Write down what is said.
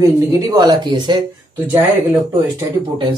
Negative वाला case है तो जाहिर है इलेक्ट्रोस्टैटिक पोटेंशियल।